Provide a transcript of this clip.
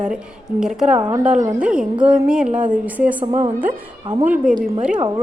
இங்கே இருக்கிற ஆண்டாள் வந்து எங்கேயுமே இல்லாத விசேஷமாக வந்து அமுல் பேபி மாதிரி அவ்வளோ.